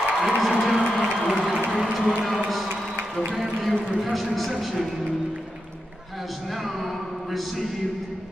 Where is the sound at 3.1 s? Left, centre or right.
Centre.